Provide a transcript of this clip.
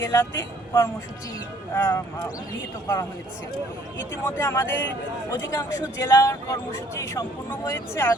জেলাতে কর্মসূচি গৃহীত করা হয়েছে। ইতিমধ্যে আমাদের অধিকাংশ জেলার কর্মসূচি সম্পূর্ণ হয়েছে।